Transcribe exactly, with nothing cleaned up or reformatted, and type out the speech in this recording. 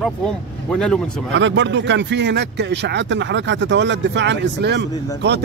شرفهم ونالوا من سمعتهم. حضرتك برضو كان في هناك اشاعات ان حضرتك هتتولى الدفاع عن اسلام قاتل.